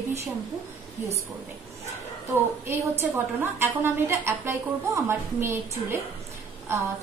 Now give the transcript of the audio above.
Baby shampoo use করবে। তো এই হচ্ছে ঘটনা। এখন আমি এটা অ্যাপ্লাই করব আমার মেয়ের চুলে।